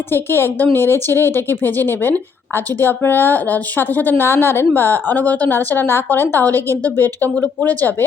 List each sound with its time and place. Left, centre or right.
0.1 s a woman's voice: left